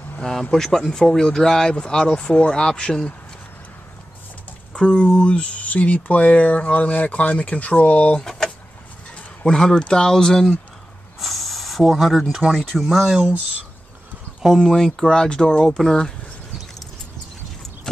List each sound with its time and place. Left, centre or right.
0.2 s speech: centre
4.7 s speech: centre
8.2 s a sound: centre
9.1 s speech: centre
11.1 s a sound: centre
12.3 s speech: centre
14.6 s speech: centre